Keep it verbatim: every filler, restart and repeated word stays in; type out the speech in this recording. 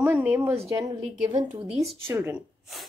Name was generally given to these children.